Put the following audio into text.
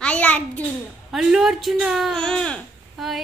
Allu Arjun. Allu Arjuna.